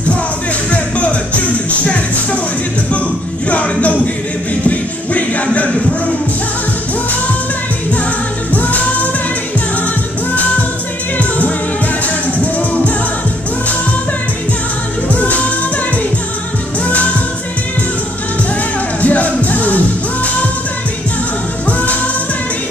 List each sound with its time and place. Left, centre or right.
0.7 s music: left
3.4 s music: left
8.5 s music: left
11.1 s music: left
12.5 s music: left
15.0 s music: left
18.9 s music: left
21.6 s music: left